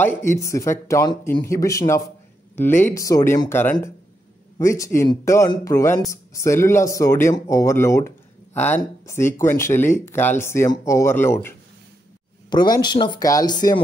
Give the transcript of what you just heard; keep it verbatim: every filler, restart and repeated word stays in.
By its effect on inhibition of late sodium current, which in turn prevents cellular sodium overload and sequentially calcium overload. Prevention of calcium.